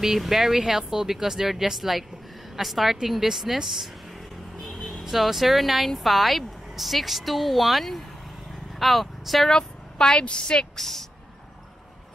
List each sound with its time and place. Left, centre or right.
0.0 s speech: centre
5.0 s speech: centre
9.5 s a woman's voice: centre
10.8 s speech: centre